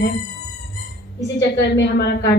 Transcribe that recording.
है। इसी चक्कर में हमारा कार्ड।